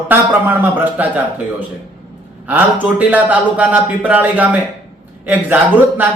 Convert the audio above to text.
મોટા પ્રમાણમાં ભ્રષ્ટાચાર થયો છે. હાલ ચોટીલા તાલુકાના પીપરાળી ગામે એક જાગૃત